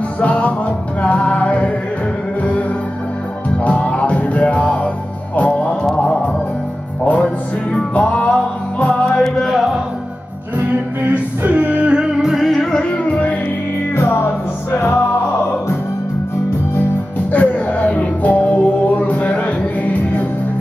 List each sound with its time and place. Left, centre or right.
0.2 s music: left
3.5 s music: left
9.2 s music: centre
10.6 s music: right; by 12.4 s centre
12.4 s music: centre
12.8 s music: left
14.1 s music: left
17.3 s music: left